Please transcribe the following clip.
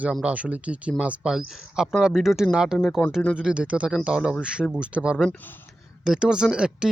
যে আমরা আসলে কি কি মাছ পাই। আপনারা ভিডিওটি না টেনে কন্টিনিউ যদি দেখতে থাকেন তাহলে অবশ্যই বুঝতে পারবেন। দেখতে পাচ্ছেন একটি।